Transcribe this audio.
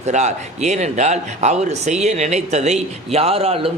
ஏனென்றால் அவர் செய்ய நினைத்ததை யாராலும்